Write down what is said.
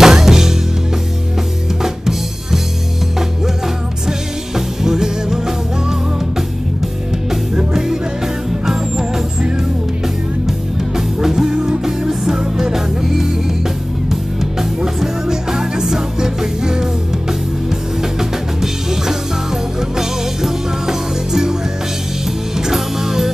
Well, I'll take whatever I want. And baby, I want you. Well, you give me something I need. Well, tell me I got something for you. Well, come on, come on, come on and do it. Come on.